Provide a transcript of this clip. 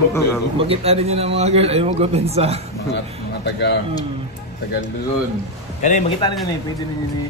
Makita ninyo na mga girl, ayaw mo pensa. Mga taga Luzon. Kani makita ninyo ni, pwede ninyo ni.